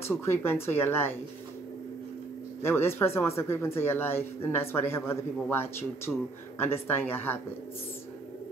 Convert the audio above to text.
To creep into your life. This person wants to creep into your life, and that's why they have other people watch you to understand your habits.